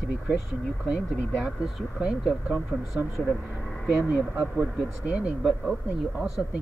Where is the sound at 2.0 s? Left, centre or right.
Centre.